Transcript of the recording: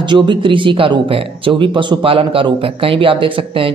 जो भी कृषि का रूप है, जो भी पशुपालन का रूप है, कहीं भी आप देख सकते हैं।